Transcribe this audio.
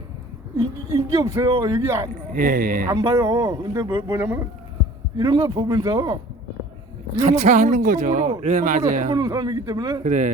인기 없어요. 여기 안 봐요. 근데 뭐냐면 이런 걸 보면서 이런 걸 같이 하는 거죠. 예, 맞아요. 해보는 사람이기 때문에. 그래.